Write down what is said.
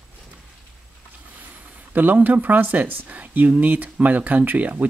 The long-term process, you need mitochondria. We